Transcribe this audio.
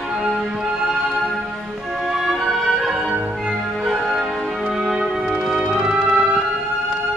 (no speech)